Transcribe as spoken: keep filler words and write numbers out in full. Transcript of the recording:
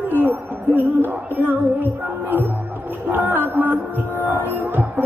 ถึงเรา มิตรมากมาย